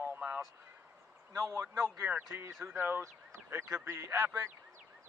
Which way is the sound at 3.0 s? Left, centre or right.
Right.